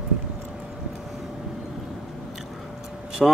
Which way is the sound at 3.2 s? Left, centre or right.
Centre.